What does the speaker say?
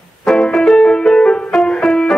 (no speech)